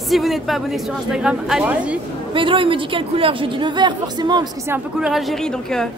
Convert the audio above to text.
Si vous n'êtes pas abonné sur Instagram, allez-y. Pedro, il me dit quelle couleur? Je dis le vert forcément parce que c'est un peu couleur Algérie, donc.